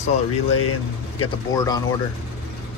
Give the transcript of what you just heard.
Install a relay and get the board on order.